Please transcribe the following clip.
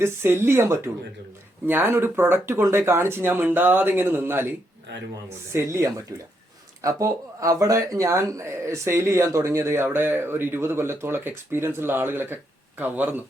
ഇത് സെല്ല് ചെയ്യാൻ പറ്റുള്ളൂ. ഞാനൊരു പ്രൊഡക്റ്റ് കൊണ്ടുപോയി കാണിച്ച് ഞാൻ മിണ്ടാതെ ഇങ്ങനെ നിന്നാൽ ആരും വാങ്ങൂല. സെല്ല് ചെയ്യാൻ പറ്റൂല. അപ്പോൾ അവിടെ ഞാൻ സെയിൽ ചെയ്യാൻ തുടങ്ങിയത് അവിടെ ഒരു 20 കൊല്ലത്തോളമൊക്കെ എക്സ്പീരിയൻസ് ഉള്ള ആളുകളൊക്കെ കവർന്നു.